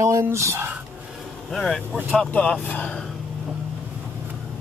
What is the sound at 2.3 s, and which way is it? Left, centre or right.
Speech, centre.